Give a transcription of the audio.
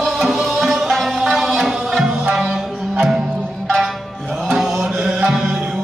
やれ。